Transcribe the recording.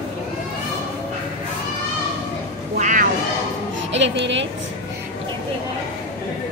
Wow. Ik heb dit. Ik heb dit.